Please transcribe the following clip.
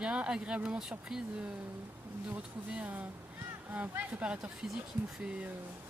Bien agréablement surprise de retrouver un préparateur physique qui nous fait